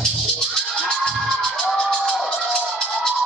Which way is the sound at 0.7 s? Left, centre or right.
Centre.